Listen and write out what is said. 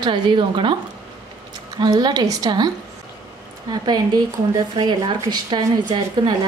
Try ചെയ്ത് നോക്കണം, നല്ല ടേസ്റ്റാണ്. അപ്പോൾ എന്റെ ഈ കൂന്തൽ ഫ്രൈ എല്ലാവർക്കും ഇഷ്ടമായെന്ന് വിചാരിക്കുന്നു.